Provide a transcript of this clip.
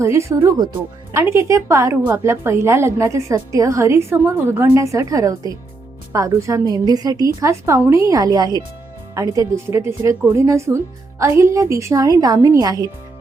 घरी सुरू होतो आणि तिथे पारू आपल्या पहिल्या लग्नाचे सत्य हरीसमोर उलगडण्याचं ठरवते. पारूच्या मेहंदीसाठी खास पाहुणेही आले आहेत आणि ते दुसरे तिसरे कोणी नसून अहिल्या, दिशा आणि दामिनी आहेत.